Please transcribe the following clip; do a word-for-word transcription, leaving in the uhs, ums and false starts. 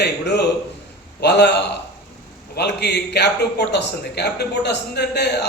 ఇప్పుడు వాళ్ళ వాళ్ళకి క్యాప్టివ్ పోర్ట్ వస్తుంది. క్యాప్టివ్ పోర్ట్ వస్తుంది అంటే.